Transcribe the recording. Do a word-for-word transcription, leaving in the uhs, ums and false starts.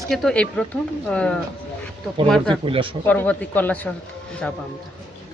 আজকে তো এই প্রথম, তো পরবর্তী কৈলাসহর। পরবর্তী কৈলাসহর যাবো আমরা।